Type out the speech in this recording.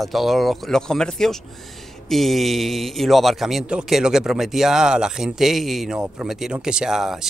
Todos los comercios y los aparcamientos, que es lo que prometía a la gente y nos prometieron que se ha